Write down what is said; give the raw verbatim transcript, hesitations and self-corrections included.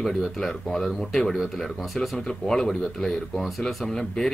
வடிவத்தில் இருக்கும், அதாவது முட்டை வடிவத்தில் இருக்கும், சில சமயத்தில் கோள வடிவத்தில் இருக்கும், சில சமயம்.